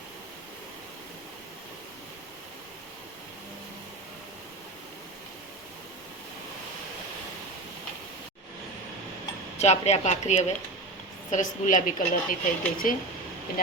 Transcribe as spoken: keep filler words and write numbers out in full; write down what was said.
જો આપણે આ ભાખરી હવે સરસ ગુલાબી કલરની થઈ ગઈ છે. એને.